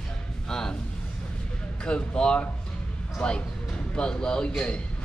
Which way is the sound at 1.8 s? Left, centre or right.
Left.